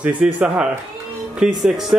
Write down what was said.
Vi säger så här. Please accept.